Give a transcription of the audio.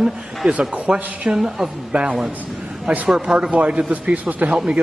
Is a question of balance. I swear part of why I did this piece was to help me get